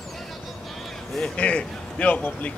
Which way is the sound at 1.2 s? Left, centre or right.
Centre.